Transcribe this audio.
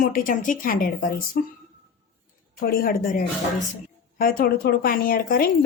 મોટી ચમચી ખાંડ એડ કરીશું. થોડી હળદર એડ કરીશું. હવે થોડું થોડું પાણી એડ કરીને.